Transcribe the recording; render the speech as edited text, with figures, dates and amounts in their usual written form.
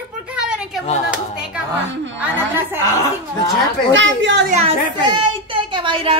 Porque a ver en qué mundo anda usted, cabrón. Anda atrasadísimo. De Chepe. Cambio de aceite, que va a ir a